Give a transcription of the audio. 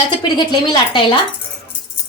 पीठ घेतले मी लाटायला.